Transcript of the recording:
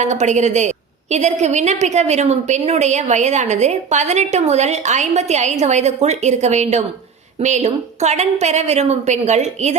வழங்கப்படுகிறது. இதற்கு விண்ணப்பிக்க விரும்பும் பெண்ணுடைய வயதானது 18 முதல் 55 வயதுக்குள் இருக்க வேண்டும். மேலும் கடன் பெற விரும்பும் பெண்கள்.